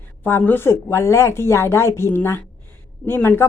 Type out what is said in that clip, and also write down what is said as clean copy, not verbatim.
ความรู้สึกวันแรกที่ยายได้พิณนะ นี่มันก็